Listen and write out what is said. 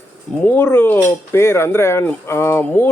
ಮೂರು ಪೇರ್ ಅಂದರೆ ಮೂರು.